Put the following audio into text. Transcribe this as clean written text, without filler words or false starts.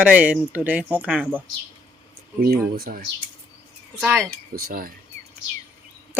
ได้ตัวใด65บ่ ผู้หญิงผู้ชาย ผู้ชาย ผู้ชาย